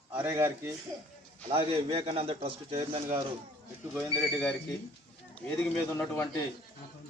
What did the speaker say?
RA గారికి, అలాగే Vivekananda trust chairman గారు ఎట్టు గోవిందరెడ్డి గారికి, వేదిక మీద ఉన్నటువంటి